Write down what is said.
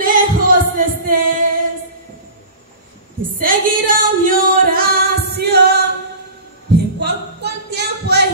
Lejos estés, te seguirá mi oración en cual tiempo.